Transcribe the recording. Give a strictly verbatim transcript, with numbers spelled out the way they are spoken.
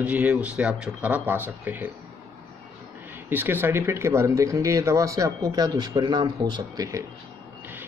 है उससे आप छुटकारा पा सकते हैं। इसके साइड इफेक्ट के बारे में देखेंगे, ये दवा से आपको क्या दुष्परिणाम हो सकते हैं।